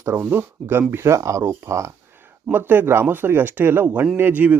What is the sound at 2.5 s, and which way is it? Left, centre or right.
Speech, right.